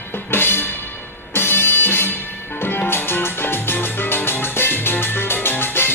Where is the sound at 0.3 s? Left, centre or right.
Left.